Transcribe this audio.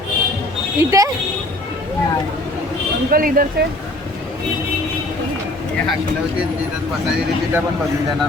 इथे अंकल, इधर से. हे हाकलं होते, तिथं बसायला तिथं पण बसून देणार.